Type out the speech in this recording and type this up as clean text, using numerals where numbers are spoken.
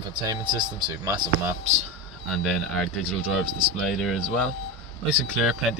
Infotainment system, so you have massive maps, and then our digital driver's display there as well. Nice and clear, plenty.